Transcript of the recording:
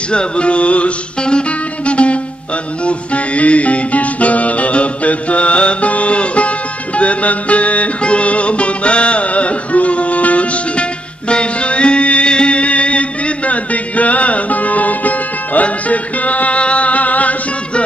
Θησαυρός. Αν μου φύγεις θα πεθάνω, δεν αντέχω μονάχος. Τη ζωή τι να την κάνω, αν σε χάσω.